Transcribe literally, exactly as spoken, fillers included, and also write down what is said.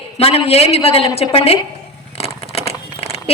మనం ఏమి ఇవ్వగలం చెప్పండి?